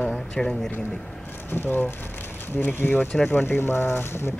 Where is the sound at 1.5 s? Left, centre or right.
Left.